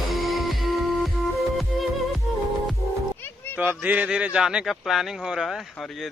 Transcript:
तो अब धीरे धीरे जाने का प्लानिंग हो रहा है। और ये।